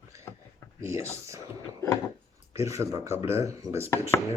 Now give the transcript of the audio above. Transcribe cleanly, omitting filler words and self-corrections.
I jest. Pierwsze dwa kable bezpiecznie.